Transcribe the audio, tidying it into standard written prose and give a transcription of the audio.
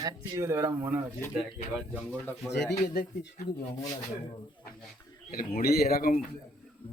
যাচ্ছি বলে ওরা মনে হচ্ছে। দেখ এবার জঙ্গলটা কোথায়? যেদিকে দেখছি শুধু জঙ্গল আর জঙ্গল। এটা মুড়ি এরকম।